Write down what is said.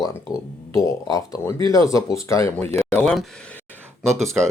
до автомобіля, запускаємо ELM, натискаю.